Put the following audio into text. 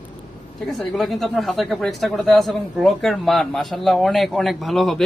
ঠিক আছে, এগুলো কিন্তু আপনার হাতের কাপড় এক্সট্রা করে দেওয়া আছে এবং ব্লকের মান মাশাআল্লাহ অনেক অনেক ভালো হবে।